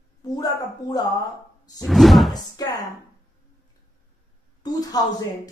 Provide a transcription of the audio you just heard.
पूरा का पूरा शिक्षा स्कैम 2000।